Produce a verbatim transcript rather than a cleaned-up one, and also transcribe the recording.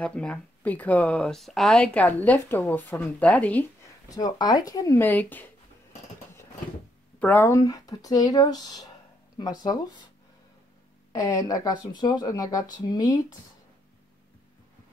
Have because I got leftover from Daddy, so I can make brown potatoes myself. And I got some sauce and I got some meat.